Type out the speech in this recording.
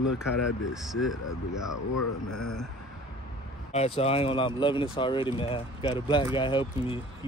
Look how that bitch sit. That bitch got aura, man. All right, so I ain't gonna lie, I'm loving this already, man. Got a black guy helping me. He